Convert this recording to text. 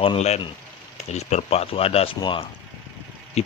Online. Jadi spare part itu ada semua. Di